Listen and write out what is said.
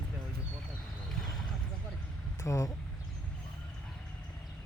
তো।